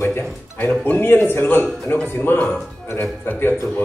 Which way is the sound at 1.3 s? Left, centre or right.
Left.